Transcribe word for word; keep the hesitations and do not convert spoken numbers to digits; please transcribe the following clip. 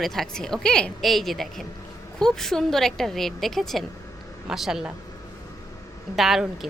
থাকছে। ওকে, এই যে দেখেন খুব সুন্দর একটা রেড, দেখেছেন? মাশাআল্লাহ দারুণ কিন্তু।